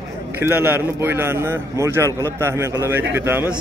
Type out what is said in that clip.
Killalarini, bo'ylarini mo'ljal qilib, taxmin qilib aytib ketamiz.